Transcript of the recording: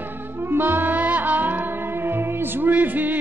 My eyes reveal.